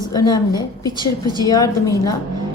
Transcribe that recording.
Önemli. Bir çırpıcı yardımıyla.